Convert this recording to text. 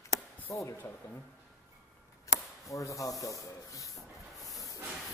Soldier token. Or Orzhov Guildgate.